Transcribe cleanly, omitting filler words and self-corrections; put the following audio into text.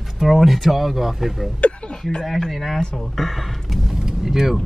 Throwing a dog off it, bro. He was actually an asshole. You do.